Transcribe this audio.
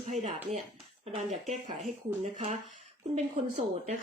ไพ่ดาบเนี่ยมาดามอยากแก้ไขให้คุณนะคะ คุณเป็นคนโสดนะคะ